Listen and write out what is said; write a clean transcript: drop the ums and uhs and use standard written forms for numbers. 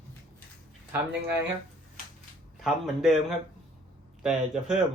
ทำยังไงครับ ทำเหมือนเดิมครับ แต่จะเพิ่ม